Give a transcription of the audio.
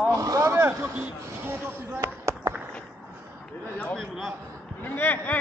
Abi. Çok iyi. İkiye çok güzel. Beyler yapmayın bunu ha. Önümde. Hey.